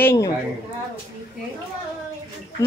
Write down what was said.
Pequeño.